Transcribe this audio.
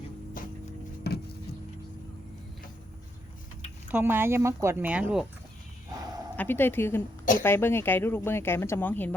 ทองมาอย่ามากวดแหมลูก อ่ะพี่เตยถือขึ้นถือไปเบิ้งไกลๆดูลูกเบิ้งไกลๆมันจะมองเห็นบ่